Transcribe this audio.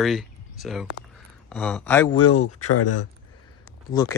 So I will try to look